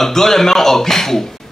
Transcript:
A good amount of people.